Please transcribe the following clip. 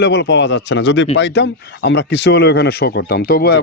পাওয়া যাচ্ছে না। যদি পাইতাম আমরা কিছু হলেও এখানে শো করতাম, তবুও।